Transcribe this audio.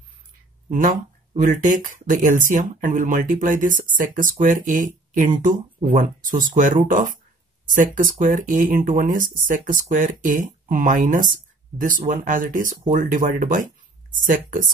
Now we'll take the LCM and we'll multiply this sec square A into 1. So square root of sec square A into 1 is sec square A minus this 1 as it is, whole divided by sec